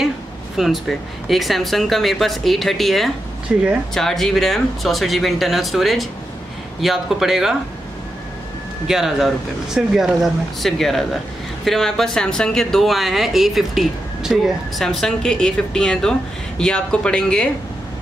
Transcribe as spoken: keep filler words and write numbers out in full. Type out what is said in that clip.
Phones पे। एक Samsung का मेरे पास ए थर्टी है। ठीक है। चार G B RAM, चौंसठ G B internal storage, ये आपको पड़ेगा ग्यारह हज़ार रुपये में। सिर्फ ग्यारह हज़ार में? सिर्फ ग्यारह हज़ार। फिर हमारे पास सैमसंग के दो आए हैं ए फिफ्टी। ठीक है। सैमसंग के ए फिफ्टी हैं दो, ये आपको पड़ेंगे।